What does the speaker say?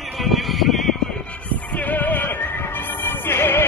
Они живы, все, все.